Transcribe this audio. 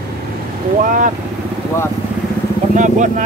Kuat. Kuat. Pernah buat.